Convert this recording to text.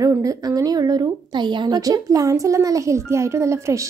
ഉണ്ട്. അങ്ങനെയുള്ളൊരു തൈയാണ്. പക്ഷേ പ്ലാന്റ്സ് എല്ലാം നല്ല ഹെൽത്തി ആയിട്ട് നല്ല ഫ്രഷ്.